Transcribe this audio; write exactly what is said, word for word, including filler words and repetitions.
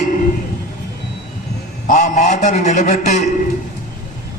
ఆ మాటను నిలబెట్టి.